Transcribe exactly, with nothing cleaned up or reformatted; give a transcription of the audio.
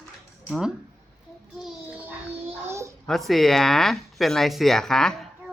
หืม รถเสีย เป็นไรเสียคะ?